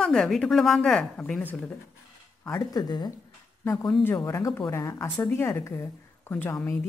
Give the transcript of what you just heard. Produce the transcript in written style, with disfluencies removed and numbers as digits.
வாங்க, வீட்டுக்குள்ளே வாங்க அப்படின்னு சொல்லுது. அடுத்தது, நான் கொஞ்சம் உறங்க போகிறேன், அசதியாக இருக்குது, கொஞ்சம் அமைதி.